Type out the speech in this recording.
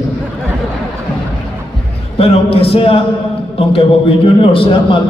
Pero aunque Bobby Jr. sea mal.